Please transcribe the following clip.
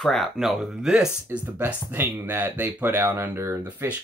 Crap. No, this is the best thing that they put out under the Phish.